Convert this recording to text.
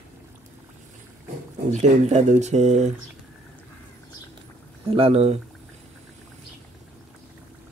ଉଲ୍ଟେ ଉଲ୍ଟା ଦଉଛେଁ। ହେଲାନ।